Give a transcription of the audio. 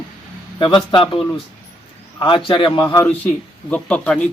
వ్యవస్థాపకులు ఆచార్య మహర్షి గొప్ప పని.